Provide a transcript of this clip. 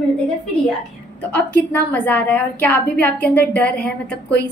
मिलते गए, फिर ये आ गया। तो अब कितना मज़ा आ रहा है और क्या अभी भी आपके अंदर डर है, मतलब कोई?